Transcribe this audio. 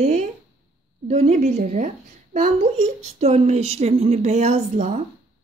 Dönebilirim. Ben bu ilk dönme işlemini beyazla.